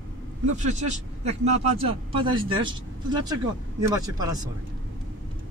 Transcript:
No przecież jak ma padać deszcz, to dlaczego nie macie parasolek?